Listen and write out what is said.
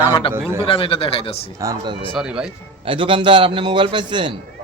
আমারটা ভুল করে আমি এটা দেখাইতেছি। আন্দাজে। সরি ভাই। এই দোকানদার, আপনি মোবাইল পাইছেন?